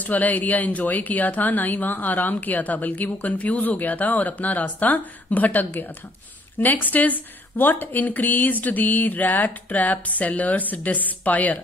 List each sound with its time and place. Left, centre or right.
0.0 s speech: left